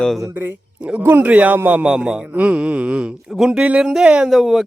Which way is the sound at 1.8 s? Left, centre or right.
Centre.